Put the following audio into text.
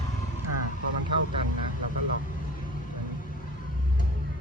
พอมันเท่ากันนะเราก็ล็อก